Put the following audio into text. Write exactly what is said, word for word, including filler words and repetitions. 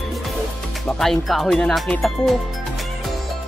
Baka yung kahoy na nakita ko.